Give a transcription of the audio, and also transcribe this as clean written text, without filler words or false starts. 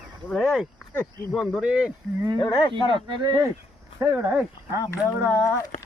এই কি গন্ধ রে! এই, এই, এই, বেটা, এই, আমরা বেটা।